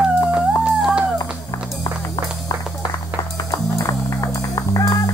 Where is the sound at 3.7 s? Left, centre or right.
Left.